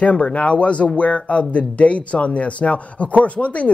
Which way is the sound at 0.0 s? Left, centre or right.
Left.